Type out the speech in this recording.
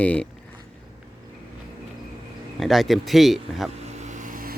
ได้เต็มที่นะครับ